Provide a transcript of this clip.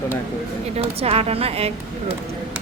এটা হচ্ছে 8 আনা 1 রত্তি।